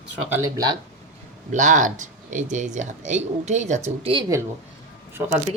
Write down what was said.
সকালে ব্লাড, এই যে হাত, এই উঠেই যাচ্ছে, উঠেই ফেলবো সকাল থেকে।